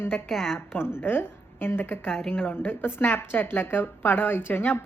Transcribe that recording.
എന്തൊക്കെ ആപ്പുണ്ട്, എന്തൊക്കെ കാര്യങ്ങളുണ്ട്. ഇപ്പോൾ സ്നാപ്ചാറ്റിലൊക്കെ പടം അയച്ചു കഴിഞ്ഞാൽ.